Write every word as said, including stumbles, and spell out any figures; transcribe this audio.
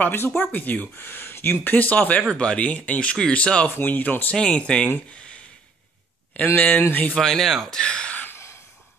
Probably will work with you. You piss off everybody and you screw yourself when you don't say anything, and then they find out.